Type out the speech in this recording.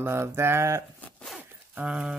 Love that.